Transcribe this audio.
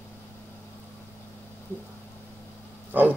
Al.